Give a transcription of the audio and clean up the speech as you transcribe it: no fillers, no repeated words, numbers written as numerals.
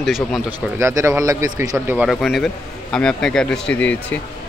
250 করে। যার যেটা ভালো লাগবে স্ক্রিনশট দিয়ে অর্ডার করে নেবেন। আমি আপনাকে অ্যাড্রেসটি দিয়ে দিচ্ছি।